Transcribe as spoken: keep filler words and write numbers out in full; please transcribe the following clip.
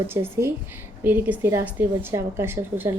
వచ్చేసి వీరికి స్థిరాస్తి వచ్చే అవకాశం సూచనలు.